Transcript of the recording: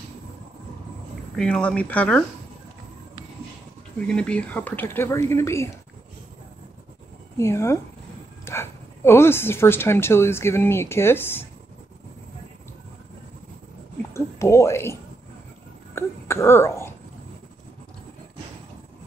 Are you gonna let me pet her? Are you gonna be, how protective are you gonna be? Yeah. Oh, this is the first time Tilly's given me a kiss. Good boy. Good girl.